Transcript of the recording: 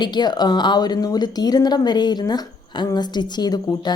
എനിക്ക് ആ ഒരു നൂല് തീരുന്നിടം വരെ ഇരുന്ന് അങ്ങ് സ്റ്റിച്ച് ചെയ്ത് കൂട്ടുക.